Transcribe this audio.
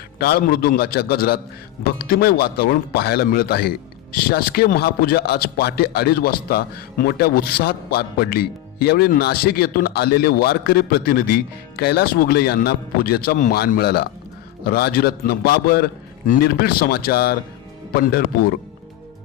टाळ मृदुंगाच्या गजरात भक्तिमय वातावरण पाहायला मिळत आहे. शासकीय महापूजा आज पहाटे 2:30 वाजता मोठ्या उत्साहात पार पडली. यावेळी नाशिक येथून आलेले वारकरी प्रतिनिधी कैलास उगले यांना पूजेचा मान मिळाला. राजरत्न बाबर, निर्भीड समाचार, पंढरपूर.